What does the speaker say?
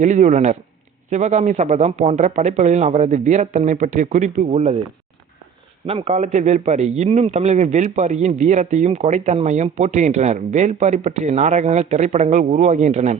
எழுதியுள்ளனர். சிவகாமி சபதம் போன்ற படைப்புகளில் அவரது வீரத்தன்மை பற்றிய குறிப்பு உள்ளது. நம் காலத்தில் வேள்பாரி. இன்னும் தமிழர்கள் வேள்பாரியின் வீரத்தையும் கொடைத்தன்மையும் போற்றுகின்றனர். வேள்பாரி பற்றிய நாடகங்கள், திரைப்படங்கள் உருவாகின்றன.